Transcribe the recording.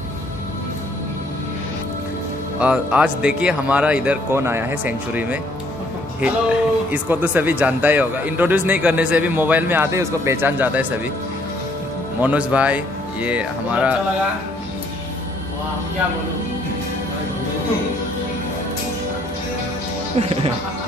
और आज देखिए हमारा इधर कौन आया है सेंचुरी में। इसको तो सभी जानता ही होगा, इंट्रोड्यूस नहीं करने से भी मोबाइल में आते ही उसको पहचान जाता है सभी। मनोज भाई, ये हमारा। अच्छा लगा। वाह, क्या बोलूं।